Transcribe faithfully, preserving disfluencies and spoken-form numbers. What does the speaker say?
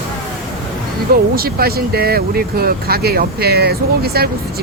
이거 오십 밧인데 우리 그 가게 옆에 소고기 쌀국수집.